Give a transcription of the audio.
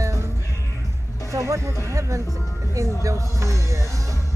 So what has happened in those 2 years?